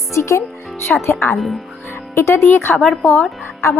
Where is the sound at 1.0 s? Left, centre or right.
Left.